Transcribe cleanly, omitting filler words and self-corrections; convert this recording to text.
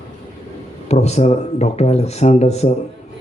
Professor doctor Alexander sir.